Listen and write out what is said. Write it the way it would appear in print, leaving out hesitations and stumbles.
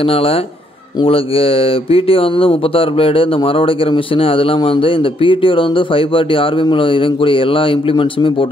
அதனால் உங்களுக்கு பிடிஓ வந்து 36 பிளேடு, இந்த மரம் உடைக்கிற மிஷினு, அது இல்லாமல் வந்து இந்த பிடிஓவில் வந்து 540 ஆர்பிஎம்மில் இருக்கக்கூடிய எல்லா இம்ப்ளிமெண்ட்ஸுமே போட்டு.